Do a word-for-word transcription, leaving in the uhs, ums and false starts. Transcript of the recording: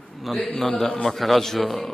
Нанда Махараджу.